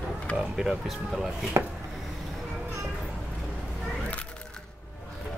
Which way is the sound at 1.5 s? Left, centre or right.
Right.